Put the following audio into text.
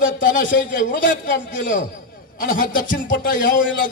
तानाशाहीच्या विरोधात काम केलं आणि हा दक्षिण पट्टा यावेळेला.